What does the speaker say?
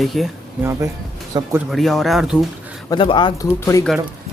देखिए यहाँ पे सब कुछ बढ़िया हो रहा है। और धूप, मतलब आज धूप थोड़ी गर्म।